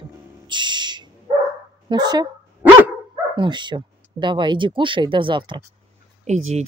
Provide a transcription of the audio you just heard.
Ну все? Ну все. Давай, иди кушай, до завтра. Иди, иди.